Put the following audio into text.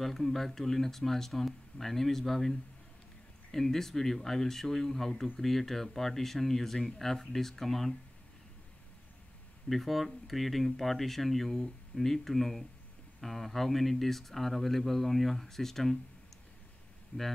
Welcome back to Linux Milestone. My name is Bhavin. In this video, I will show you how to create a partition using fdisk command. Before creating a partition, you need to know how many disks are available on your system. Then